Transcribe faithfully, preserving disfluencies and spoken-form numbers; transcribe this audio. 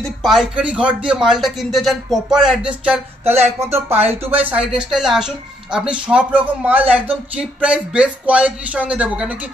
যদি পাইকারি ঘর দিয়ে মালটা কিনতে চান, প্রপার অ্যাড্রেস চান, তাহলে একমাত্র পাই টু বাই সাই টেক্সটাইলে আসুন। আপনি সব রকম মাল একদম chip price, best কোয়ালিটির সঙ্গে দেবো, কেন কি।